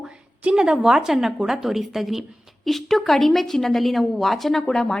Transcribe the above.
ಚಿನ್ನದ ವಾಚನ್ನು ಕೂಡ ತೋರಿಸ್ತಾ ಇದ್ದೀನಿ. ಇಷ್ಟು ಕಡಿಮೆ ಚಿನ್ನದಲ್ಲಿ ನಾವು ವಾಚನ್ನು ಕೂಡ.